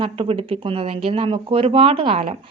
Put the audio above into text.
നട്ടുപിടിപ്പിക്കുന്നതെങ്കിൽ നമുക്ക് ഒരുപാട് കാലം.